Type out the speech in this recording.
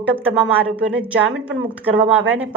તમામ આરોપીઓને જામીન પણ મુક્ત કરવામાં આવ્યા અને.